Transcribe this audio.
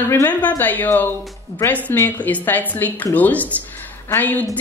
Remember that your breast milk is tightly closed and you